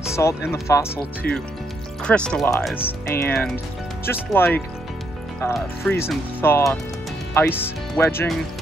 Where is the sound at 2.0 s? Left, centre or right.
Centre.